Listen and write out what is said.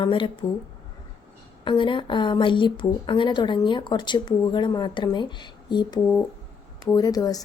താമരപ്പൂ, അങ്ങനെ മല്ലിപ്പൂ, അങ്ങനെ തുടങ്ങിയ കുറച്ച് പൂവുകൾ മാത്രമേ ഈ പൂര ദിവസം.